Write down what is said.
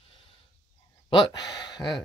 But